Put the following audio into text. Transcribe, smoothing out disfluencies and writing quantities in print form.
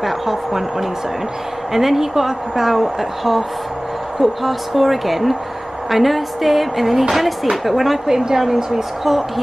About 1:30 on his own, and then he got up about at 4:15 again. I nursed him and then he fell asleep, but when I put him down into his cot, he